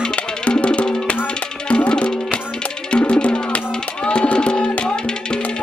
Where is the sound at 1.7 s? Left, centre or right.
Left.